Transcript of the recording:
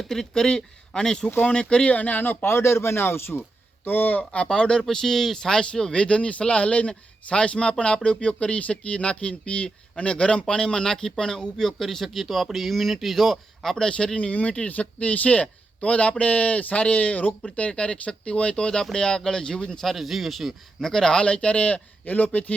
એકત્રિત કરી અને સુકવણી કરી અને આનો પાવડર બનાવશું. તો આ પાવડર પછી છાશ, વૈદ્યની સલાહ લઈને છાશમાં પણ આપણે ઉપયોગ કરી શકીએ, નાખીને પી અને ગરમ પાણીમાં નાખી પણ ઉપયોગ કરી શકીએ. તો આપણી ઇમ્યુનિટી, જો આપણા શરીરની ઇમ્યુનિટી શક્તિ છે તો જ આપણે સારી રોગ પ્રતિકારક શક્તિ હોય તો જ આપણે આગળ જીવન સારું જીવીશું, નકર હાલ અત્યારે એલોપેથી.